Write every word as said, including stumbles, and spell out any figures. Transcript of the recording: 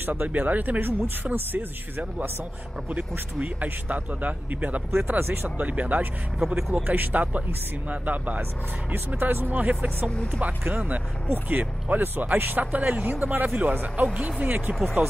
Estátua da Liberdade, até mesmo muitos franceses fizeram doação para poder construir a Estátua da Liberdade, para poder trazer a Estátua da Liberdade e para poder colocar a estátua em cima da base. Isso me traz uma reflexão muito bacana, porque, olha só, a estátua ela é linda, maravilhosa. Alguém vem aqui por causa